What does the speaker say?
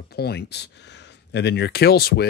Points. And then your kill switch.